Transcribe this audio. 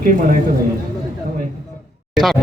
काही म्हणायचं नाही.